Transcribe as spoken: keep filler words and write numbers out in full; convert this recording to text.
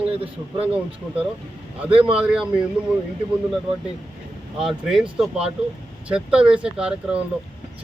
అయితే శుభ్రంగా ఉంచుకుంటారో అదే మాదిరిగా మీ ముందు ఇంటి ముందు ఉన్నటువంటి ఆ డ్రైన్స్తో పాటు చెత్త వేసే కార్యక్రమంలో.